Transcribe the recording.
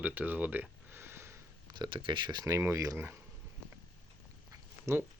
З води. Це таке щось неймовірне. Ну,